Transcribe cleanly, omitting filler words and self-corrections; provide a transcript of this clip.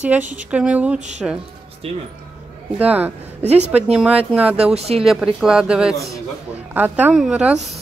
С ящичками лучше. С теми? Да. Здесь поднимать надо, усилия прикладывать. Желание, закон. А там раз.